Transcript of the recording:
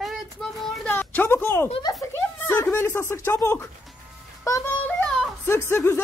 Evet baba orada. Çabuk ol. Baba sıkayım mı? Sık Melisa, sık çabuk. Baba oluyor. Sık sık.